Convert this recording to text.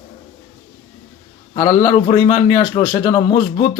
আর আল্লাহর উপর ঈমান নিয়ে আসলো, সে যেন মজবুত।